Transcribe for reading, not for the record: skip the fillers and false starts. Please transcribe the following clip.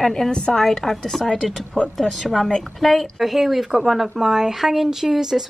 And inside I've decided to put the ceramic plate. So here we've got one of my hanging shoes. This